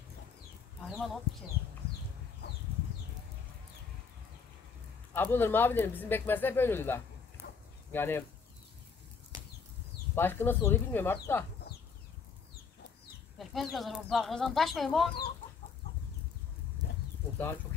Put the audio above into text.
Ağrımalı ot ki. Ablalarım, abilerim, bizim bekmezler böyle oluyorlar. Yani başka nasıl oluyor bilmiyorum artık da. Pekmez kazan, bak kazan taşmayayım o. O daha çok.